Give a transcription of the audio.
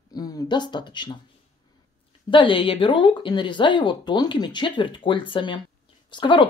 Достаточно. Далее я беру лук и нарезаю его тонкими четверть кольцами. В сковородку.